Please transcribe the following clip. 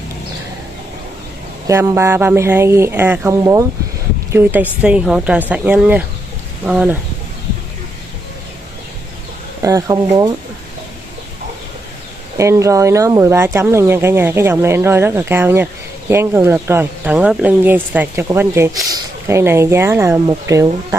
RAM 3 32 GB A04, chui tay C hỗ trợ sạc nhanh nha. Bo nè. A04. Android nó 13 chấm này nha cả nhà, cái dòng này Android rất là cao nha. Dán cường lực rồi, tặng ốp lưng dây sạc cho cô anh chị. Cây này giá là 1 triệu.